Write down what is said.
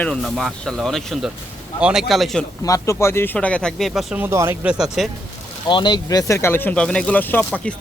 ওড়না মাশাআল্লাহ অনেক সুন্দর, অনেক কালেকশন, মাত্র 3500 টাকায় থাকবে। এই পাশের মধ্যে অনেক ড্রেস আছে, অনেক ড্রেসের কালেকশন পাবেন। এগুলো সব পাকিস্তানি।